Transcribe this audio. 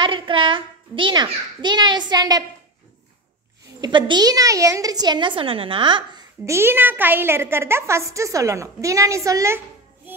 யார் இருக்கிறா? Deena. Deena, you stand up. இப்போ தீனா எழுந்திரிச்சு என்ன சொல்லணும்னா, தீனா கையில் இருக்கிறத ஃபஸ்ட்டு சொல்லணும். தீனா, நீ சொல்லு.